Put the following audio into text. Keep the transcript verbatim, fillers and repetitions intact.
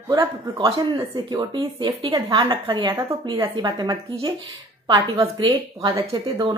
पूरा precaution, security, safety का ध्यान रखा गया था। तो प्लीज ऐसी बातें मत कीजिए। Party was great, बहुत अच्छे थे दोनों।